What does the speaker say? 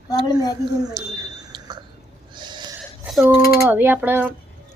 હવે આપણે મેગી જઈને મળીએ. તો હવે આપણે.